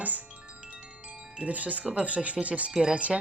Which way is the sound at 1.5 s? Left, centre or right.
Right.